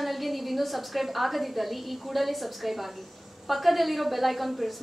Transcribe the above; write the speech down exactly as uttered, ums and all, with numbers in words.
ಚಾನಲ್ಗೆ ನೀವಿನ್ನೂ ಸಬ್ಸ್ಕ್ರೈಬ್ ಆಗದಿದ್ದಲ್ಲಿ ಈ ಕೂಡಲೇ ಸಬ್ಸ್ಕ್ರೈಬ್ ಆಗಿ, ಪಕ್ಕದಲ್ಲಿರೋ bell icon press.